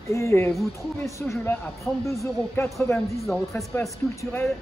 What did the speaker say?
Et vous trouvez ce jeu-là à 32,90 € dans votre espace culturel.